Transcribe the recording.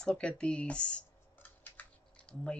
Look at these.